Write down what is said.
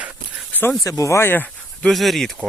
Сонце буває дуже рідко.